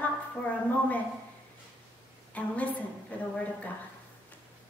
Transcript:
Stop for a moment and listen for the Word of God.